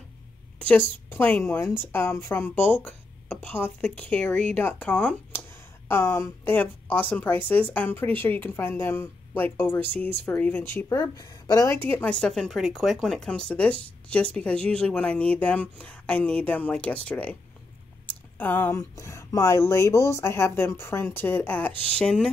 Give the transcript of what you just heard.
Just plain ones from bulkapothecary.com. They have awesome prices. I'm pretty sure you can find them like overseas for even cheaper, but I like to get my stuff in pretty quick when it comes to this, just because usually when I need them, I need them like yesterday. My labels, I have them printed at Shin